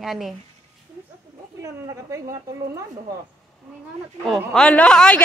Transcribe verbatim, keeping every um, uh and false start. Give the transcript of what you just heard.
Ani. Pila na nakatay mga tulo na duha. Oh, ala ay.